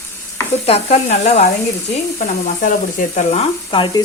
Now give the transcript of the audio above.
இப்போ தக்காளி நல்லா வதங்கிருச்சு. இப்போ நம்ம மசாலா பொடி சேர்த்துடலாம். 1/4 டீ.